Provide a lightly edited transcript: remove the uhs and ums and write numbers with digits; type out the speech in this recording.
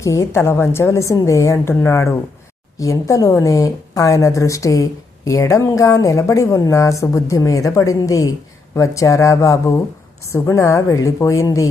తల వంచవలసిందే అంటున్నాడు. ఇంతలోనే ఆయన దృష్టి ఎడంగా నిలబడి ఉన్న సుబుద్ధి మీద పడింది. వచ్చారా బాబు? సుగుణ వెళ్ళిపోయింది.